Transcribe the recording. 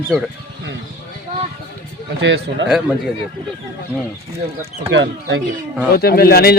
మంచోడు. మంచిగా చేస్తున్నా. మంచిగా చేస్తున్నాడు. ఓకే అన్న, thank you. MLA Anil.